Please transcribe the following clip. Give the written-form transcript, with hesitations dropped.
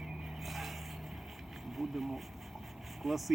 Будемо класично.